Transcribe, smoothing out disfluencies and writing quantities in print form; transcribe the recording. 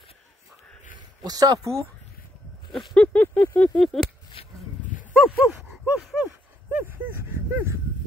What's up, fool?